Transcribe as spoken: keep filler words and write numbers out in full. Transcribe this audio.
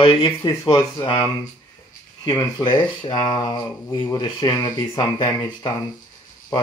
If this was um, human flesh, uh, we would assume there'd be some damage done.